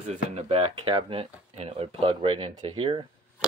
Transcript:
This is in the back cabinet, and it would plug right into here.